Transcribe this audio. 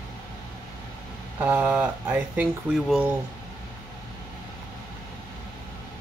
I think we will.